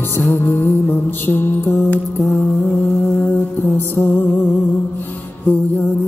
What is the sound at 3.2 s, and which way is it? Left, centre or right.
Mantra, left.